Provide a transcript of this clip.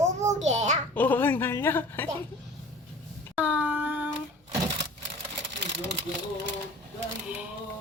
5분이에요. 5분 걸려? 네.